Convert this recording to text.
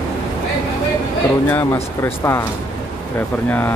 Krunya Mas Kresta, drivernya